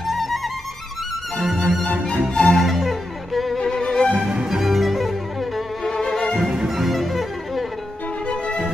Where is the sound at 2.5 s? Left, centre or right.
Centre.